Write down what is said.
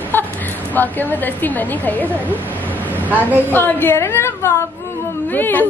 वाकई में दस्ती मैंने खाई है सारी। आ गई। आ गया रे मेरा बाबू। मम्मी।